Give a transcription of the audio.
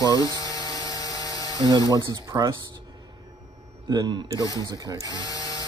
Closed, and then once it's pressed, then it opens the connection.